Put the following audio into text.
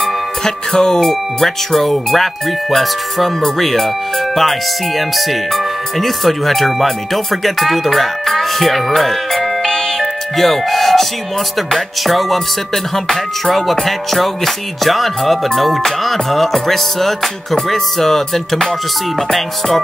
Petco Retro Rap Request from Maria by CMC. And you thought you had to remind me. Don't forget to do the rap. Yeah, right. Yo, she wants the retro, I'm sipping hum petro, a petro. You see John Huh, but no John Huh. Arissa to Carissa, then to Marsha C, my bank star.